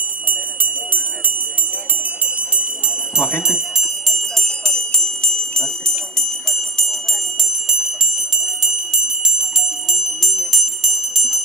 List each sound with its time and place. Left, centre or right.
3.2 s speech: left
4.4 s bell: centre
8.7 s bell: centre